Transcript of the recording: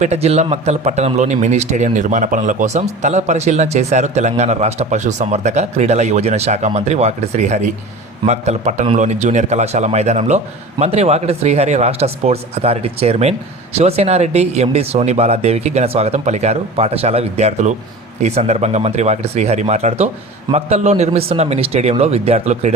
పేట జిల్లా మక్తల్ పట్టణంలోని mini stadium నిర్మాణ పనుల కోసం స్థల పరిశీలన చేశారు తెలంగాణ రాష్ట్ర పశు సంవర్ధక క్రీడల యువజన శాఖ మంత్రి వాకిటి శ్రీహరి. మక్తల్ పట్టణంలోని జూనియర్ కళాశాల మైదానంలో మంత్రి వాకిటి శ్రీహరి రాష్ట్ర sports authority chairman Shivasenareddy, MD Soni బాలాదేవికి ఘన స్వాగతం పలికారు పాఠశాల విద్యార్థులు. ఈ సందర్భంగా మంత్రి వాకిటి శ్రీహరి మాట్లాడుతూ మక్తల్లో నిర్మిస్తున్న మినీ స్టేడియంలో విద్యార్థులు క్రీడలు